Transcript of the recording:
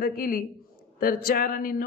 केली तर 4 आणि 9.